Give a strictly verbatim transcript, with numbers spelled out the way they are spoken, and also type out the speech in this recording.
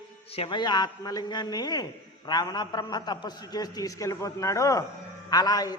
శివయ్య ఆత్మలింగాన్ని రావణ బ్రహ్మ తపస్సు చేసి తీసుకెళ్ళిపోతున్నాడు. అలా.